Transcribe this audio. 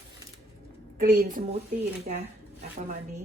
Green smoothie นะจ๊ะอ่ะประมาณนี้